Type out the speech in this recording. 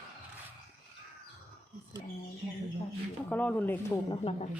ก็รอลุ้นเลขธูปเนาะนะคะ